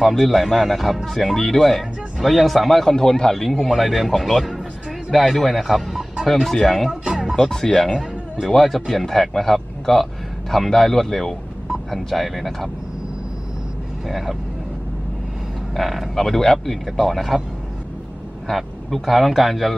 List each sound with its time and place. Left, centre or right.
0.0 s speech: centre
6.9 s music: centre
7.3 s speech: centre
9.0 s speech: centre
14.0 s speech: centre
15.7 s speech: centre
16.3 s speech: centre
18.5 s speech: centre